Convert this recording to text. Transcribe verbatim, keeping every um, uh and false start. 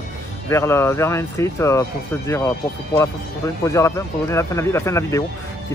Vers, le, vers Main Street euh, pour se dire, pour, pour, la, pour, pour dire la fin, pour donner la fin de la, la fin de la vidéo. Qui